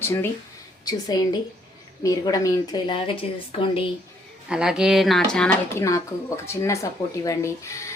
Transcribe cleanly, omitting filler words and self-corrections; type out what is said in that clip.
వచ్చింది, చూసేయండి. మీరు కూడా మీ ఇంట్లో ఇలాగే చేసుకోండి. అలాగే నా ఛానల్కి నాకు ఒక చిన్న సపోర్ట్ ఇవ్వండి.